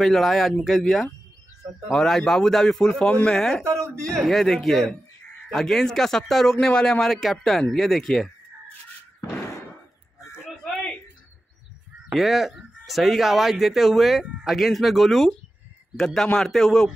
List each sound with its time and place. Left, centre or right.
0.0 s a man's voice: centre
3.6 s speech: right
4.0 s a man's voice: centre
9.2 s slam: left
12.1 s a man's voice: centre